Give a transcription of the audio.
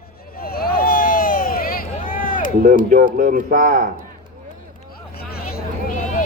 เริ่มโยกเริ่มซ่า